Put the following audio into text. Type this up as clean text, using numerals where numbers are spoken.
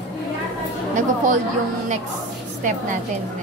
Nagpo-fold yung next step natin.